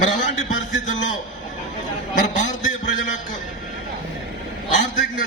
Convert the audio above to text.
మరి అలాంటి పరిస్థితుల్లో మరి భారతీయ ప్రజలకు ఆర్థికంగా.